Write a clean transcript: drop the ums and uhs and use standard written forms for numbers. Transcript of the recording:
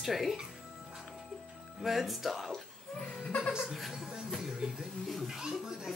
Tree. Bird style.